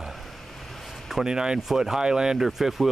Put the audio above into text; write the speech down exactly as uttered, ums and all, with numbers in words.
twenty-nine foot Highlander fifth wheel.